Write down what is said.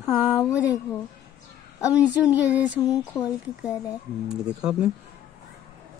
हाँ वो देखो, अपनी चुंडियों जैसे मुंह खोल के कर रहा है। ये देखा आपने?